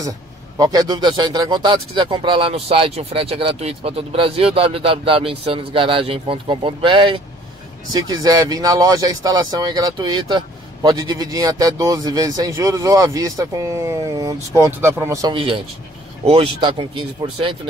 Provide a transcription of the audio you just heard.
Qualquer dúvida é só entrar em contato. Se quiser comprar lá no site, o frete é gratuito para todo o Brasil, www.insanusgaragem.com.br. Se quiser vir na loja, a instalação é gratuita. Pode dividir em até 12 vezes sem juros ou à vista com desconto da promoção vigente. Hoje está com 15%,